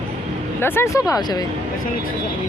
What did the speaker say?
લસણ શું ભાવ છે ભાઈ? લસણ 140.